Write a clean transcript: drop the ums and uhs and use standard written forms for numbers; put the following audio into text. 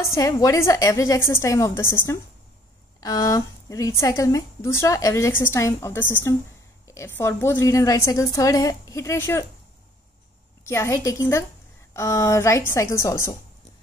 First है what is the average access time of the system read cycle में, दूसरा average access time of the system for both read and write cycles, third है hit ratio क्या है taking the write cycles also.